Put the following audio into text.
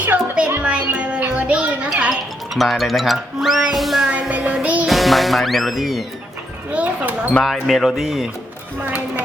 โชว์เป็น My My Melody นะคะ My อะไรนะคะ My My Melody My My Melody นี่ของน้อง My Melody My.